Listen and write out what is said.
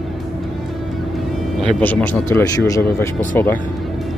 No chyba, że masz na tyle siły, żeby wejść po schodach.